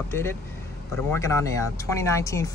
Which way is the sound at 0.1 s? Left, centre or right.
Centre.